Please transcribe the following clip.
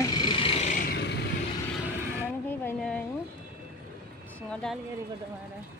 थांनानै फैबाय नै सिङाव दालि आरिबो दं आरो।